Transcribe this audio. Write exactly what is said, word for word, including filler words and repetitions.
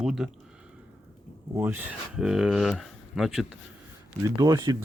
Буде. Ось, е, значить, відосик.